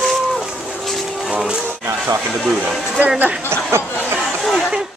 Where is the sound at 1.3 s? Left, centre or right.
Centre.